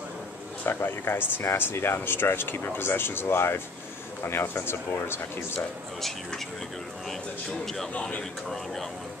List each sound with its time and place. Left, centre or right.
0.7 s speech: left
5.9 s speech: centre
7.5 s speech: centre
7.9 s a man's voice: left
8.2 s a man's voice: centre